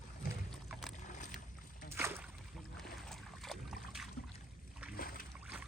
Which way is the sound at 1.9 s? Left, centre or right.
Centre.